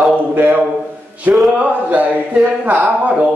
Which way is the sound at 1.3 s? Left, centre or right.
Right.